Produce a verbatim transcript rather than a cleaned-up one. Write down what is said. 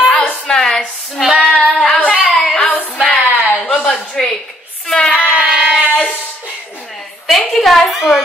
I would smash. Smash. I would, I would smash. What about Drake? Smash. Thank you guys for